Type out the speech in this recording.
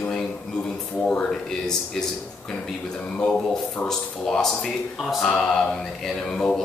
Doing moving forward is going to be with a mobile first philosophy. Awesome. And a mobile